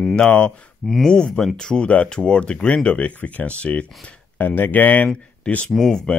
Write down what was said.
Now movement through that toward the Grindavik, we can see it. And again, this movement.